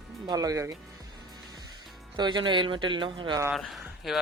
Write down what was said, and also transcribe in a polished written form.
ভালো লাগছে আর কি। তো ওই জন্য হেলমেটটা নিলাম। আর এবার।